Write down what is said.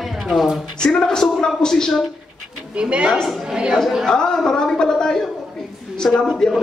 Sino nakasubok ng opposition? Amen. Marami pala tayo. Okay. Salamat, di ako.